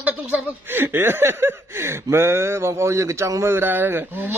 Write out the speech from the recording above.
ទូរស័ព្ទ មើលបងប្អូនយើងក៏ចង់មើលដែរ។